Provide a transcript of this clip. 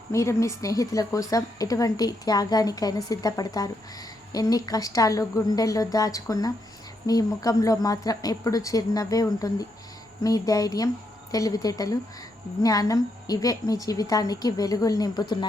మీరు మీ స్నేహితుల కోసం ఎటువంటి త్యాగానికైనా సిద్ధపడతారు. ఎన్ని కష్టాలు గుండెల్లో దాచుకున్నా మీ ముఖంలో మాత్రం ఎప్పుడూ చిరునవ్వే ఉంటుంది. మీ ధైర్యం, తెలివితేటలు, జ్ఞానం ఇవే మీ జీవితానికి వెలుగులు నింపుతున్నాయి.